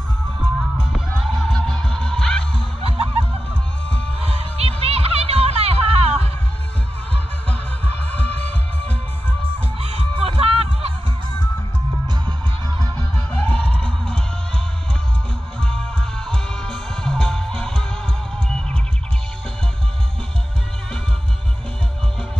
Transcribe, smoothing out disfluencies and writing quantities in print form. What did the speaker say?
อีปิให้ดูหน่อยค่ะ กูสร้าง